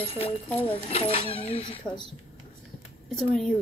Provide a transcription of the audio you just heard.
It's really called. I just call it a mini Uzi because it's a mini Uzi.